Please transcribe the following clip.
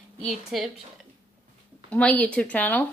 YouTube, my YouTube channel.